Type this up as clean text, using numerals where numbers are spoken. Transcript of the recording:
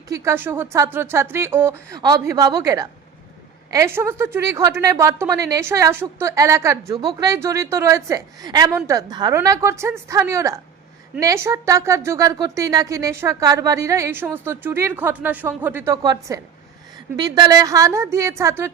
শিক্ষিকা সহ ছাত্রছাত্রী ও অভিভাবকেরা। এই সমস্ত চুরি ঘটনায় বর্তমানে নেশায় আসক্ত এলাকার যুবকরাই জড়িত রয়েছে, এমনটা ধারণা করছেন স্থানীয়রা। নেশার টাকার জোগাড় করতেই নাকি নেশা কারবারিরা এই সমস্ত চুরির ঘটনা সংঘটিত করছেন। বিদ্যালয়ে হানা দিয়ে ছাত্র।